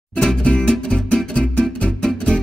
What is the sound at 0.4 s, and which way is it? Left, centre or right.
Music, left.